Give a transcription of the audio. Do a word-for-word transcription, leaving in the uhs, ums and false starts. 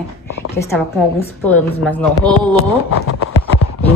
Que eu estava com alguns planos, mas não rolou.